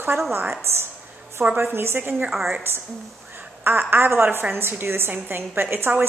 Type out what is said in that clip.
Quite a lot for both music and your art. I have a lot of friends who do the same thing, but it's always